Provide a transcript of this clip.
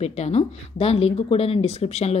పెట్టాను. దాని లింక్ కూడా నేను డిస్క్రిప్షన్లో.